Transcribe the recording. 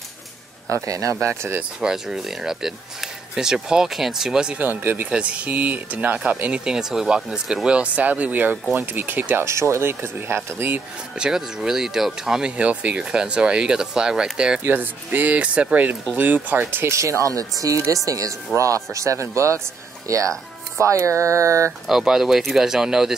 Okay, now back to this before I was rudely interrupted. Mr. Paul Cantu must be feeling good because he did not cop anything until we walked in this Goodwill. Sadly, we are going to be kicked out shortly because we have to leave. But check out this really dope Tommy Hilfiger cut and sew right here. You got the flag right there. You got this big separated blue partition on the tee. This thing is raw for $7. Yeah, fire. Oh, by the way, if you guys don't know, this